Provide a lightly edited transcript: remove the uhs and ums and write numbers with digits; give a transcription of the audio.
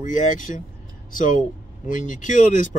Reaction. So when you kill this